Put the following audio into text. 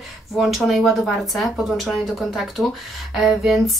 włączonej ładowarce, podłączonej do kontaktu, więc